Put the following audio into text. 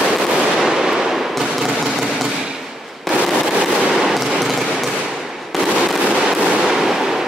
(no speech)